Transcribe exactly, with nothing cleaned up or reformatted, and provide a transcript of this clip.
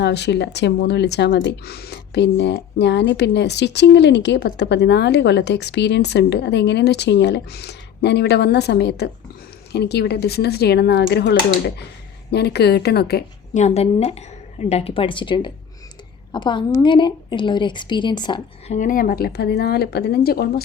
ആവശ്യമില്ല, ചെമ്മൂന്ന് വിളിച്ചാൽ മതി. പിന്നെ ഞാൻ പിന്നെ സ്റ്റിച്ചിങ്ങിൽ എനിക്ക് പത്ത് പതിനാല് കൊല്ലത്തെ എക്സ്പീരിയൻസ് ഉണ്ട്. അതെങ്ങനെയെന്ന് വെച്ച് കഴിഞ്ഞാൽ, ഞാനിവിടെ വന്ന സമയത്ത് എനിക്കിവിടെ ബിസിനസ് ചെയ്യണമെന്ന് ആഗ്രഹമുള്ളത് കൊണ്ട് ഞാൻ കേട്ടണൊക്കെ ഞാൻ തന്നെ ഉണ്ടാക്കി പഠിച്ചിട്ടുണ്ട്. അപ്പോൾ അങ്ങനെ ഉള്ള ഒരു എക്സ്പീരിയൻസാണ്. അങ്ങനെ ഞാൻ പറഞ്ഞില്ലേ, പതിനാല് പതിനഞ്ച് ഓൾമോസ്റ്റ്.